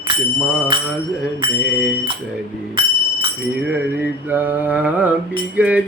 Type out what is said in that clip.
சிம்மாசனேஸ்வரி ஸ்ரீலலிதாம்பிகை.